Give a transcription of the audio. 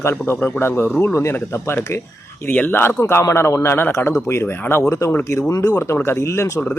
கால் போட்டு உட்காரக்கூடாதுங்கிற ரூல் வந்து எனக்கு தப்பாக இருக்குது. இது எல்லாருக்கும் காமனான ஒன்றானா நான் கடந்து போயிடுவேன். ஆனால் ஒருத்தவங்களுக்கு இது உண்டு, ஒருத்தவங்களுக்கு அது இல்லைன்னு சொல்கிறது.